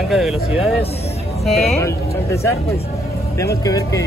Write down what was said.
De velocidades. Sí. Para empezar, pues tenemos que ver que